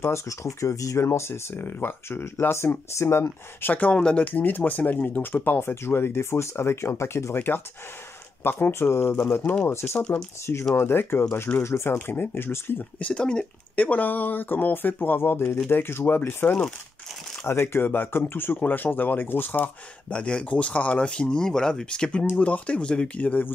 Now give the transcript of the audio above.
Parce que je trouve que visuellement, c'est voilà, là, c'est ma... Chacun, on a notre limite, moi, c'est ma limite. Donc, je peux pas, en fait, jouer avec des fausses, avec un paquet de vraies cartes. Par contre, bah maintenant, c'est simple, hein. Si je veux un deck, bah, je le fais imprimer et je le sleeve. Et c'est terminé. Et voilà comment on fait pour avoir des decks jouables et fun. Avec, bah, comme tous ceux qui ont la chance d'avoir des grosses rares, bah, des grosses rares à l'infini, voilà, puisqu'il n'y a plus de niveau de rareté, vous avez